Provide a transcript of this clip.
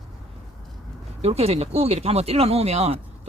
이렇게 해서 이제 꾹 이렇게 한번 찔러 놓으면.